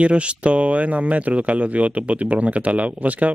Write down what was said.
Γύρω στο 1 μέτρο το καλωδιό του, από ό,τι μπορώ να καταλάβω. Βασικά.